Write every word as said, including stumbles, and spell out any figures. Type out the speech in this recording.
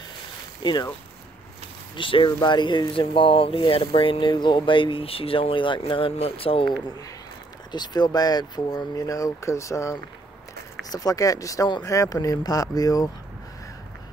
You know, just everybody who's involved. He had a brand new little baby. She's only like nine months old. I just feel bad for him, you know, 'cause um, stuff like that just don't happen in Pikeville.